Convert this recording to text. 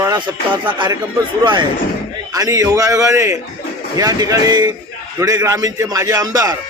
सप्ताहाचा कार्यक्रम पण सुरू आहे आणि योगायोगाने या ठिकाणी धुळे ग्रामीणचे माजी आमदार.